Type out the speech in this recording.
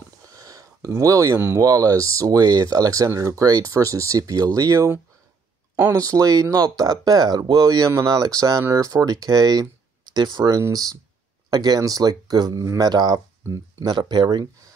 William Wallace with Alexander the Great versus Scipio Leo. Honestly, not that bad. William and Alexander, 40k difference against like a meta pairing.